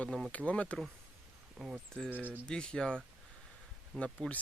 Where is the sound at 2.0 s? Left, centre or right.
Right.